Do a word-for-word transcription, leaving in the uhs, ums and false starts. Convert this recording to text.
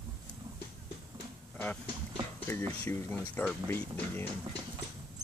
I figured she was gonna start beating again.